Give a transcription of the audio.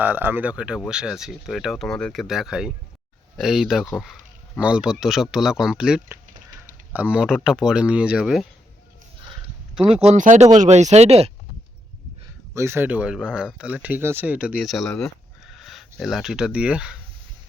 আর আমি দেখো এটা বসে আছি, তো এটাও তোমাদেরকে দেখাই। এই দেখো মালপত্র সব তোলা কমপ্লিট, আর মোটরটা পরে নিয়ে যাবে। তুমি কোন সাইডে বসবে? এই সাইডে? ওই সাইডে বসবে, হ্যাঁ তাহলে ঠিক আছে, এটা দিয়ে চালাবে, এই লাঠিটা দিয়ে।